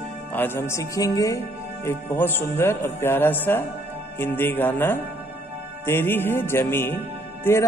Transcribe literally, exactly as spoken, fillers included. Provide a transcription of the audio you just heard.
आज हम सीखेंगे एक बहुत सुंदर और प्यारा सा हिंदी गाना, तेरी है जमी तेरा।